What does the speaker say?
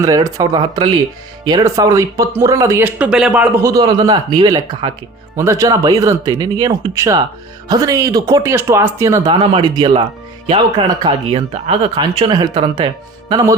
ಅಂದ್ರೆ 2010ರಲ್ಲಿ, 2023ರಲ್ಲಿ ಅದು ಎಷ್ಟು ಬೆಲೆ ಬಾಳಬಹುದು ಅನ್ನೋದನ್ನ ನೀವೇ ಲೆಕ್ಕ ಹಾಕಿ. ಒಂದಷ್ಟು ಜನ ಬೈದ್ರಂತೆ, ನಿನಗೇನು ಹುಚ್ಚ, 15 ಕೋಟಿಯಷ್ಟು ಆಸ್ತಿಯನ್ನು ದಾನ ಮಾಡಿದ್ಯಲ್ಲ, ಯಾವ ಕಾರಣಕ್ಕಾಗಿ ಅಂತ. ಆಗ ಕಾಂಚನ ಹೇಳ್ತಾರಂತೆ, ನನ್ನ